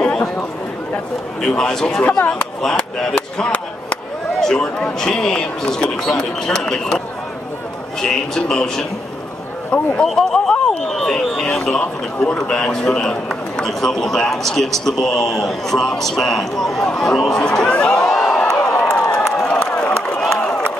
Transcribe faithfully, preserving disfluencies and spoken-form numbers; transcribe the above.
Neuheisel throws it on the flat. That is caught. Jordan James is going to try to turn the corner. James in motion. Oh, oh, oh, oh, oh! Fake handoff, and the quarterback's going to, a couple of backs, gets the ball, drops back, throws it to the